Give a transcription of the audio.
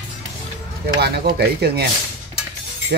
Cái qua nó có kỹ chưa nghe.